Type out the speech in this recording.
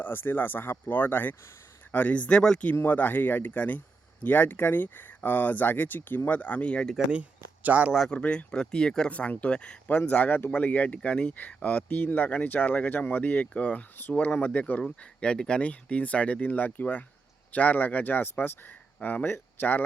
असलेला असा हा प्लॉट आहे. रिझनेबल किंमत आहे या ठिकाणी. या ठिकाणी जागेची किंमत आम्ही या ठिकाणी 4 लाख रुपये प्रति एकर सांगतो आहे, पण जागा तुम्हाला या ठिकाणी 3 लाख आणि 4 लाखाच्या मध्ये एक सुवर्णमध्य करून या ठिकाणी 3, 3.5 लाख किंवा 4 लाखाच्या आसपास, म्हणजे 4.